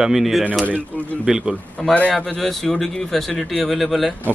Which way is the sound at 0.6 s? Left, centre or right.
Left.